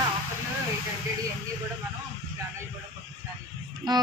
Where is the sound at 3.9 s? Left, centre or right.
Right.